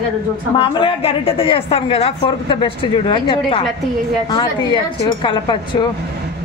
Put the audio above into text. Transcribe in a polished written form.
మామూలుగా గరిటెతో చేస్తాం కదా, ఫోర్క్తో బెస్ట్ చూడు అని చెప్తా. ఇట్లా తీయచ్చు. తీయచ్చు, కలపచ్చు.